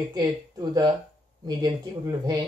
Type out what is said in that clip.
To the median cubital vein.